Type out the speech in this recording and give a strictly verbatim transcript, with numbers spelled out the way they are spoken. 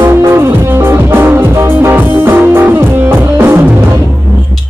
(no speech)